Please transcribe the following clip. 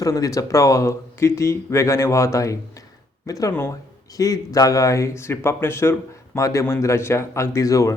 नदीचा प्रवाह किती वेगाने वाहत आहे. मित्रांनो, ही जागा आहे श्री पापनेश्वर महादेव मंदिराच्या अगदी जवळ.